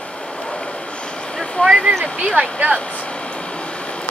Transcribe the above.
They're flying in a V like ducks.